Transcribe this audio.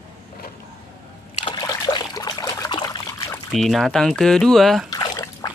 Binatang kedua.